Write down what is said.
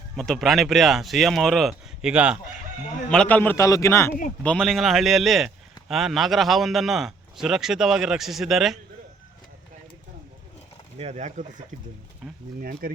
ಮತ್ತು ಪ್ರಾಣಿಪ್ರಿಯ CM ಅವರು ಈಗ ಮೊಳಕಾಲ್ಮೂರು ತಾಲೂಕಿನ ಬೊಮ್ಮಲಿಂಗನಹಳ್ಳಿಯಲ್ಲಿ ನಾಗರ ಹಾವೊಂದನ್ನು ಸುರಕ್ಷಿತವಾಗಿ ರಕ್ಷಿಸಿದ್ದಾರೆ. ಇಲ್ಲಿ ಅದು ಯಾಕೆ ಸಿಕ್ಕಿದ್ದು ನಿನ್ನ ಆ್ಯಂಕರ್.